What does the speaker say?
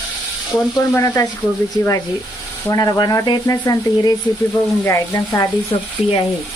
कोण कोण बनवत अशी कोबीची भाजी? कोणाला बनवता येत नसेल तर ही रेसिपी बघून घ्या, एकदम साधी सोपी आहे.